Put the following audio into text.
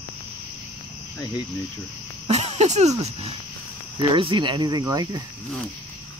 I hate nature. This is. Have you ever seen anything like it? No.